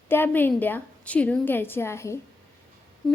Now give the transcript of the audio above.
त्या भेंड्या चिरून घ्यायच्या आहे.